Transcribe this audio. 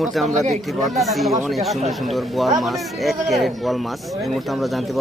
মুহূর্তে আমরা দেখতে পারতেছি অনেক সুন্দর সুন্দর বোয়াল মাছ, এক ক্যারেট বোয়াল মাছ। এই মুহূর্তে আমরা জানতে।